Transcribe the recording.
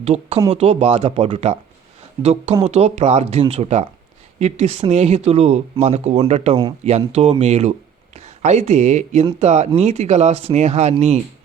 దుఃఖముతో బాధపడుట, దుఃఖముతో ప్రార్థించుట. ఇట్టి స్నేహితులు మనకు ఉండటం ఎంతో మేలు. అయితే ఇంత నీతిగల స్నేహాన్ని